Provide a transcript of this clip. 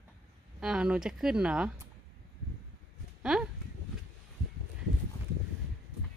หนูจะขึ้นเหรอ ฮะ?